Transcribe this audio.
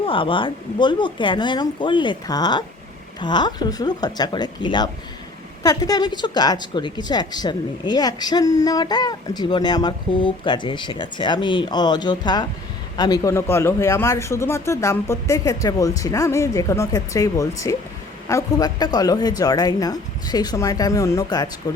আবার বলবো কেন এরম করলে, থাক থাক, শুধু শুধু খরচা করে কী লাভ, তার থেকে আমি কিছু কাজ করি, কিছু অ্যাকশান নিই। এই অ্যাকশান নেওয়াটা জীবনে আমার খুব কাজে এসে গেছে। আমি অযথা আমি কোনো কলহে, আমার শুধুমাত্র দাম্পত্যের ক্ষেত্রে বলছি না, আমি যে কোনো ক্ষেত্রেই বলছি, আমি খুব একটা কলহে জড়াই না। সেই সময়টা আমি অন্য কাজ করি।